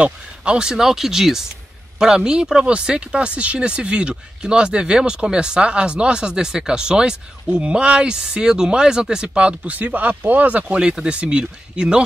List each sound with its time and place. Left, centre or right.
0.0 s speech: centre